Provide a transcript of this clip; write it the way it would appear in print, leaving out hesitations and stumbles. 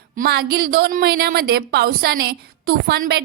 मागील 2 महिन्यामध्ये पावसाने तुफान.